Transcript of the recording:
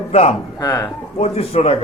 দাম 2500 টাকা।